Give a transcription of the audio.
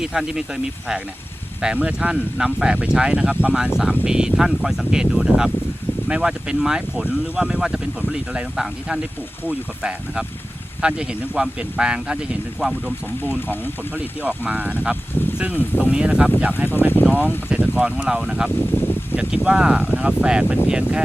ท่านที่ไม่เคยมีแฝกเนี่ยแต่เมื่อท่านนำแฝกไปใช้นะครับ ประมาณ 3 ปีท่านคอยสังเกตดูนะครับ ไม่ว่าจะเป็นไม้ผลหรือว่าไม่ว่าจะเป็นผลผลิตอะไรต่างๆ ที่ท่านได้ปลูกคู่อยู่กับแฝกนะครับ ท่านจะเห็นถึงความเปลี่ยนแปลง ท่านจะเห็นถึงความอุดมสมบูรณ์ของผลผลิตที่ออกมานะครับ ซึ่งตรงนี้นะครับอยากให้พ่อแม่พี่น้องเกษตรกรของเรานะครับ อย่าคิดว่านะครับแฝกเป็นเพียงแค่